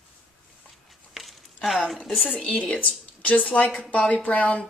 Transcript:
This is Eadie. It's just like Bobbi Brown,